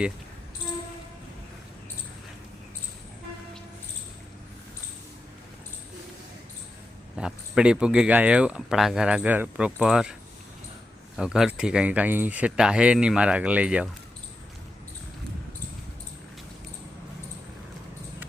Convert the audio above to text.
આપણે પૂગે ગયા આપણા ઘર આગળ પ્રોપર. ઘરથી કંઈ કંઈ સેટા હે નહીં, મારા આગળ લઈ જાઓ.